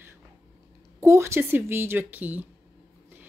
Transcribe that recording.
Curte esse vídeo aqui.